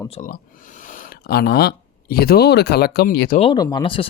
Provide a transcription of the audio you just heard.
சொல்லலாம். ஆனால் ஏதோ ஒரு கலக்கம், ஏதோ ஒரு மனசு.